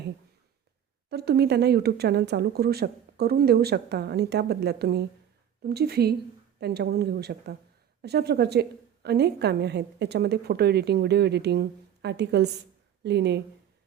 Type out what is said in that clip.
तर तुम्ही त्यांना यूट्यूब चॅनल चालू करून देऊ शकता आणि त्या बदल्यात तुम्ही तुमची फी त्यांच्याकडून घेऊ शकता. अशा प्रकारचे अनेक कामे आहेत. याच्यामध्ये photo editing, video editing, articles लिहिणे.